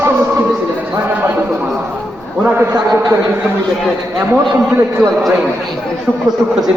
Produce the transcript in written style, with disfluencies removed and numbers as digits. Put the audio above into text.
মুসলিম ছিলেন, 6 নম্বর মুসলমান। ওনাকে টার্গেট করে বিশ্বনবী দেখলেন এমন ইন্টেলেকচুয়াল ব্রেইন, সূক্ষ্ম সূক্ষ্ম।